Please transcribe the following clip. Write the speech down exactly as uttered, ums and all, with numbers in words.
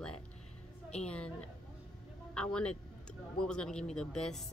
And I wanted what was gonna give me the best.